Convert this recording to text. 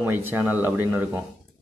My channel அப்படின்னு இருக்கும்.